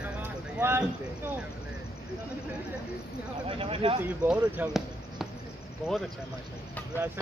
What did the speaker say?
1 2। बहुत अच्छा, बहुत अच्छा माशाअल्लाह। वैसे।